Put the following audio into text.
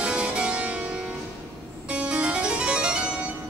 (no speech)